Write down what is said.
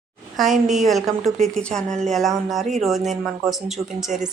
Hi అండి, welcome to Preethi channel. ఎలా ఉన్నారు? ఈరోజు నేను మన కోసం చూపించే